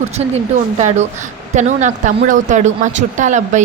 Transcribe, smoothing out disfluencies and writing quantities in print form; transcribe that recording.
కూర్చొని తింటూ ఉంటాడు. తను నాకు తమ్ముడు అవుతాడు, మా చుట్టాల అబ్బాయి.